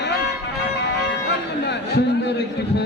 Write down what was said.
সুন্দর একটি।